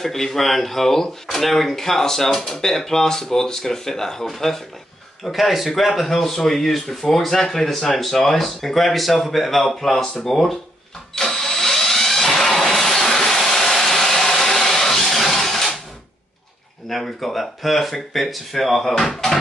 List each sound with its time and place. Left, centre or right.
0.0 s speech: centre
5.3 s speech: centre
11.1 s engine: centre
17.0 s speech: centre